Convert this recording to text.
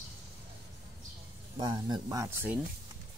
បាទនៅបាតស៊ីន។